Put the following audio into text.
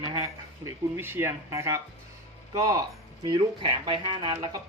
นะฮะหรือคุณวิเชียนนะครับ ก็มีลูกแถมไป 5 นัดแล้วก็